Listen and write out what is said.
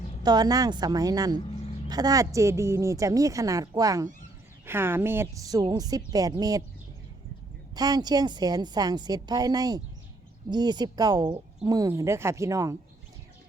ต่อนางสมัยนั้น พระธาตุเจดีย์นี่จะมีขนาดกว้าง5 เมตร สูง 18 เมตร ทางเชียงแสนสร้างเสร็จภายใน 29 มื้อเด้อค่ะพี่น้อง